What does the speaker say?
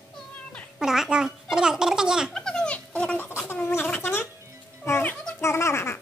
Màu đỏ. Rồi, thế bây giờ đây là bức tranh gì đây nào? Thế bây giờ con sẽ vẽ bức tranh ngôi nhà cho các bạn xem nhé. Rồi, rồi con bắt đầu bảo.